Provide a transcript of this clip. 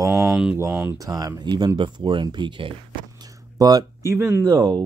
Long, long time, even before NPK. But even though